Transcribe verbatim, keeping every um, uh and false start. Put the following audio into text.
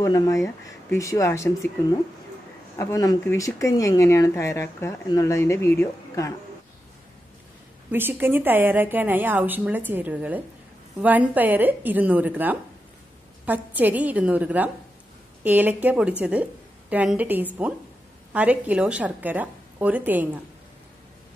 പൂർണ്ണമായ വിഷു ആശംസിക്കുന്നു. അപ്പോൾ നമുക്ക് വിഷുക്കഞ്ഞി എങ്ങനെയാണ് തയ്യാറാക്കുക എന്നുള്ളതിന്റെ വീഡിയോ കാണാം. വിഷുക്കഞ്ഞി തയ്യാറാക്കാനായി ആവശ്യമുള്ള ചേരുവകൾ: വൺ പയർ ഇരുന്നൂറ് ഗ്രാം, പച്ചരി ഇരുന്നൂറ് ഗ്രാം, ഏലക്ക പൊടിച്ചത് രണ്ട് ടീസ്പൂൺ, അര കിലോ ശർക്കര, ഒരു തേങ്ങ.